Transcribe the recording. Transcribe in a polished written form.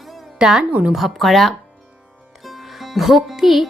টান অনুভব করা। ভক্তি।